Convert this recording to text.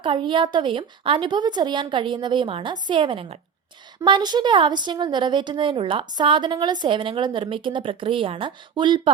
കഴിയാത്തവയും അനുഭവിച്ചറിയാൻ കഴിയുന്നവയുമാണ് സേവനങ്ങൾ. മനുഷ്യന്റെ ആവശ്യങ്ങൾ നിറവേറ്റുന്നതിനുള്ള സാധനങ്ങളും സേവനങ്ങളും നിർമ്മിക്കുന്ന പ്രക്രിയയാണ്.